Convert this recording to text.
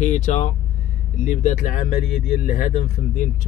اللي بدات العملية ديال الهدم في مدينة.